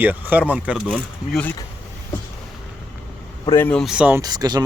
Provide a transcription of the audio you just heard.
Є Harman Kardon Music. Premium Sound, скажімо.